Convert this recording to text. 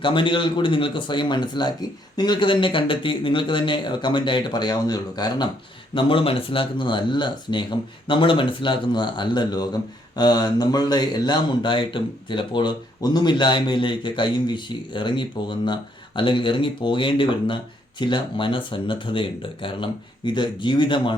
കമൻറ്റുകളിൽ കൂടി നിങ്ങൾക്ക് സ്വയം മനസ്സിലാക്കി നിങ്ങൾക്ക് തന്നെ കണ്ടെത്തി നിങ്ങൾക്ക് തന്നെ കമൻറ്റായിട്ട് പറയാവുന്നതേ ഉള്ളൂ. കാരണം നമ്മൾ മനസ്സിലാക്കുന്നതല്ല സ്നേഹം, നമ്മൾ മനസ്സിലാക്കുന്നത് അല്ല ലോകം. നമ്മളുടെ എല്ലാം ഉണ്ടായിട്ടും ചിലപ്പോൾ ഒന്നുമില്ലായ്മയിലേക്ക് കൈയും വീശി ഇറങ്ങിപ്പോകുന്ന അല്ലെങ്കിൽ ഇറങ്ങിപ്പോകേണ്ടി വരുന്ന ചില മനസ്സന്നദ്ധതയുണ്ട്. കാരണം ഇത് ജീവിതമാണ്.